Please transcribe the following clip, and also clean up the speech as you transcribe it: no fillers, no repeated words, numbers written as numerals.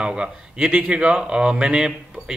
होगा। ये देखिएगा, मैंने।